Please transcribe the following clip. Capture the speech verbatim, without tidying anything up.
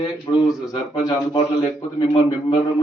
ఇప్పుడు సర్పంచ్ అందుబాటులో లేకపోతే మిమ్మల్ని మెంబర్.